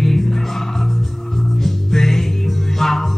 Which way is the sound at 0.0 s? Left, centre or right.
Centre.